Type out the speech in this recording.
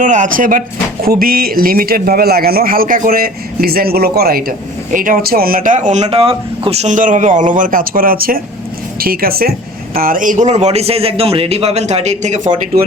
আছে, বাট খুবই লিমিটেডভাবে লাগানো, হালকা করে ডিজাইনগুলো করা। এইটা হচ্ছে ওড়নাটা। ওড়নাটাও খুব সুন্দরভাবে অল ওভার কাজ করা আছে, ঠিক আছে। আর এইগুলোর বডি সাইজ একদম রেডি পাবেন 38 থেকে 42।